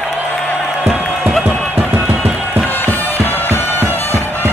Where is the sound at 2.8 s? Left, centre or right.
Left.